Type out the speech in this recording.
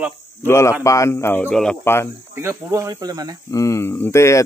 28, oh 28. 30 hari paling mana? Enti.